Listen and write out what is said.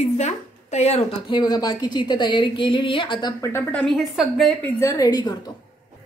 Pizza तयार होतात. हे बघा, बाकीची इथे तयारी केलेली आहे. आता पटापट आम्ही हे सगळे पिझ्झा रेडी करतो.